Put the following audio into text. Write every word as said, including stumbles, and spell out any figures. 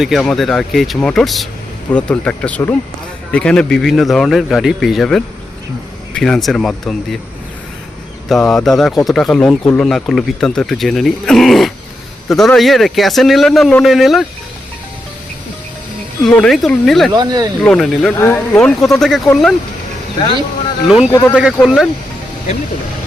থেকে আমাদের আর K H motors, পুরাতন ট্রাক্টর শোরুম। এখানে বিভিন্ন ধরনের গাড়ি পেয়ে যাবেন ফিনান্সের মাধ্যম দিয়ে। তা দাদা কত টাকা লোন করলো না করলো বৃত্তান্ত একটু জেনে নিই। তো দাদা, ইয়ে রে ক্যাশে নিলেন না লোনে নিলেন? লোনেই তো নিলেন। লোনে নিলেন। লোন কোথা থেকে করলেন? লোন কোথা থেকে করলেন? এমনি।